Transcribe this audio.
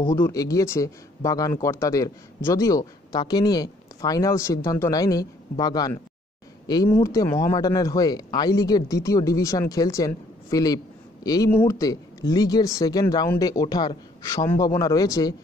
বহুদূর এগিয়েছে বাগান কর্তাদের, যদিও তাকে নিয়ে ফাইনাল সিদ্ধান্ত নেয়নি বাগান। এই মুহূর্তে মোহামেডানের হয়ে আই লিগের দ্বিতীয় ডিভিশন খেলছেন ফিলিপ। এই মুহূর্তে লিগের সেকেন্ড রাউন্ডে ওঠার সম্ভাবনা রয়েছে।